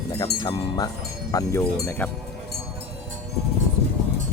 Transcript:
นะครับธรรมปัญโยนะครับ